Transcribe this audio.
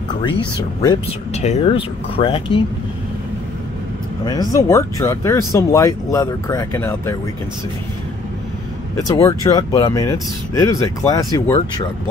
Grease or rips or tears or cracking. I mean, this is a work truck. There's some light leather cracking out there we can see. It's a work truck, but I mean, it is a classy work truck.